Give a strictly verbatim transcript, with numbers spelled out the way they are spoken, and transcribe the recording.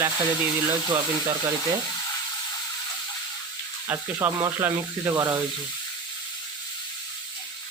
একসাথে দিয়ে দিল সোয়াবিন তরকারিতে। আজকে সব মশলা মিক্সিতে করা হয়েছে।